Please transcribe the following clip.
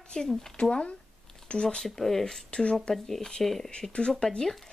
Down, toujours, je sais toujours pas dire.